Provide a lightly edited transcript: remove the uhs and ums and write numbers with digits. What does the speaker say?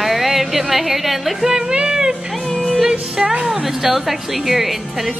All right, I'm getting my hair done. Look who I'm with! Hey. Michelle. Michelle's actually here in Tennessee.